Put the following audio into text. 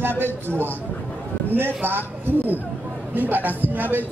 Míabe dua ne ba ku mi gba ɖe asi míabe.